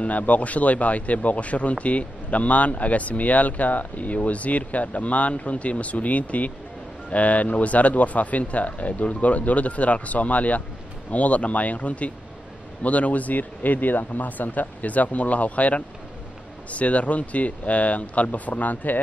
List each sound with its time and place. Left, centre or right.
0.0 s speech: left